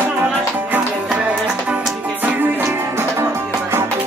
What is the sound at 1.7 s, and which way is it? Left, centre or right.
Music, right.